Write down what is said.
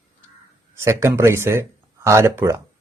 Second prize Alappuzha.